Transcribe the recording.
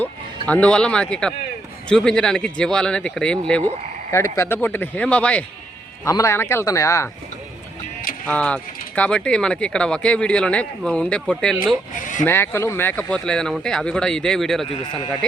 అందువల్ల మనకి ఇక్కడ చూపించడానికి జీవాలు అనేది ఇక్కడ ఏం లేవు. కాబట్టి పెద్ద పొట్టేలు ఏం బాబాయ్ అమ్మలా వెనక్కి వెళ్తున్నాయా? కాబట్టి మనకి ఇక్కడ ఒకే వీడియోలోనే ఉండే పొట్టేళ్ళు, మేకలు, మేకపోతులు ఏదైనా ఉంటే అవి కూడా ఇదే వీడియోలో చూపిస్తాను. కాబట్టి.